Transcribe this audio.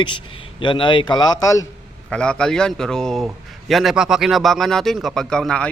Yan ay kalakal. Kalakal yan, pero yan ay papakinabangan natin kapag ka naayos.